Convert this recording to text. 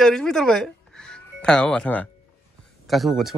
ओरैनो फैथारबाय। थाङा बाबा थाङा, गाखोबावगोन।